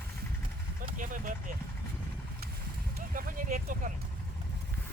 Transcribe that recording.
เพิ่นเก็บไปเบิดเด้ คือกับพญาเดชตัวกัน